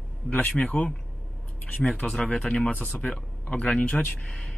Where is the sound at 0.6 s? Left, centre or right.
Left.